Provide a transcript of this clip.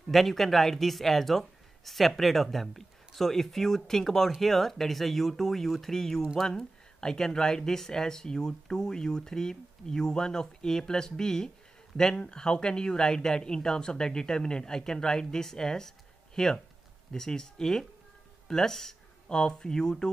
Then you can write this as of separate of them. So if you think about here, that is a u2, u3, u1, I can write this as u2, u3, u1 of A plus B. Then how can you write that in terms of the determinant? I can write this as here, this is A plus of u2,